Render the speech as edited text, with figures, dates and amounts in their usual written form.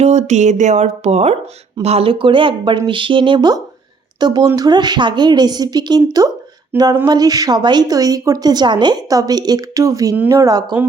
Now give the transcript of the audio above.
দিয়ে দেওয়ার পর ভালো করে একবার মিশিয়ে নেব। তো বন্ধুরা, শাকের রেসিপি কিন্তু নর্মালি সবাই তৈরি করতে জানে, তবে একটু ভিন্ন রকম।